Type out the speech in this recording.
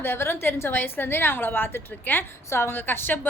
விவரம் தெரிஞ்ச வயசுலேருந்தே நான் அவங்கள பார்த்துட்ருக்கேன். ஸோ அவங்க கஷ்டப்ப.